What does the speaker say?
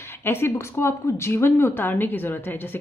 ऐसी बुक्स को आपको जीवन में उतारने की ज़रूरत है। जैसे।